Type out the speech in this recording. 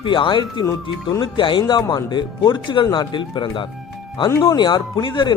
1195ஆம் ஆண்டு போர்ச்சுகல் நாட்டில் பிறந்தார். அந்தோனியார் புனிதர்.